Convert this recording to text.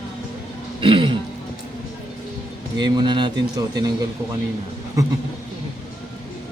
Lagay muna natin to. Tinanggal ko kanina.